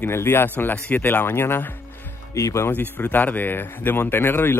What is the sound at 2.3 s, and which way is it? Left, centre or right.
Speech, left.